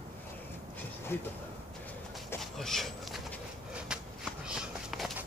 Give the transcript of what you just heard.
خش.